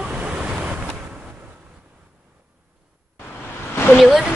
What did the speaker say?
When you live in